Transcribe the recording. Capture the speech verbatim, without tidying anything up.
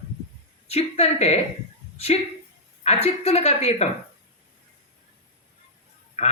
చిత్ అంటే చిత్ అచిత్తులకు అతీతం.